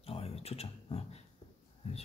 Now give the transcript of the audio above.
이거 초점.